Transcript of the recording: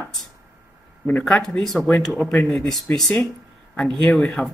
I'm going to cut this. We're going to open this PC, and here we have